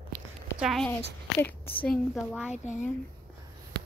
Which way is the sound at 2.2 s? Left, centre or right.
Centre.